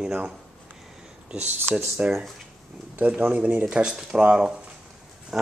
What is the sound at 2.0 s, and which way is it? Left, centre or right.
Speech, right.